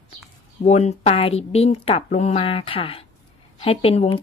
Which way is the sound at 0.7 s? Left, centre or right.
Left.